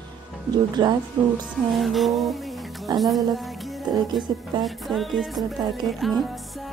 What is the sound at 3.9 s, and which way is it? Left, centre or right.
Speech, centre.